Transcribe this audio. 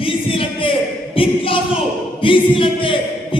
బీసీలంటే big class, బీసీలంటే.